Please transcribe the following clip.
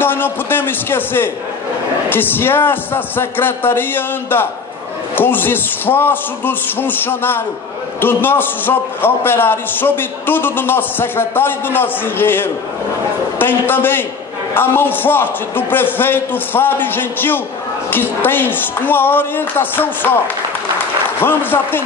Nós não podemos esquecer que se essa secretaria anda com os esforços dos funcionários, dos nossos operários, sobretudo do nosso secretário e do nosso engenheiro, tem também a mão forte do prefeito Fábio Gentil, que tem uma orientação só. Vamos atender.